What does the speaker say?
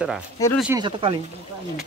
Duduk sini satu kali.